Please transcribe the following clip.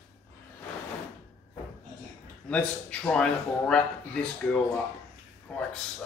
Let's try and wrap this girl up like so.